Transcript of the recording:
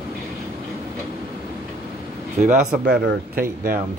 See, that's a better takedown.